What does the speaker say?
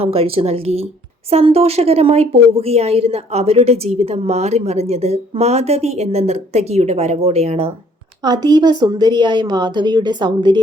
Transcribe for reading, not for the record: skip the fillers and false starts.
കഴിച്ചു നൽകി. സന്തോഷകരമായി പോവുകയായിരുന്ന അവരുടെ ജീവിതം മാറിമറിഞ്ഞത് മാധവി എന്ന നർത്തകിയുടെ വരവോടെയാണ്. അതീവ സുന്ദരിയായ മാധവിയുടെ സൗന്ദര്യ.